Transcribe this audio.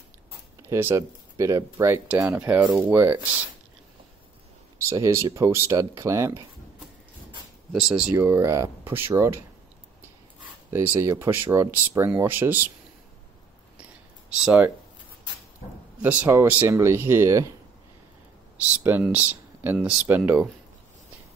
Here's a bit of breakdown of how it all works. So here's your pull stud clamp. This is your push rod. These are your push rod spring washers. So this whole assembly here spins in the spindle.